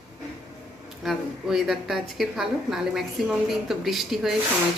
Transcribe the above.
আর ওয়েদারটা আজকের ভালো, নাহলে ম্যাক্সিমাম দিন তো বৃষ্টি হয়ে সময়।